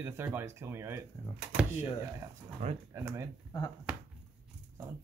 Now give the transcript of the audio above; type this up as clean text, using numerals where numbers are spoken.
The third bodies kill me, right? Shit, yeah, I have to. All right. End of main. Uh-huh. Summon.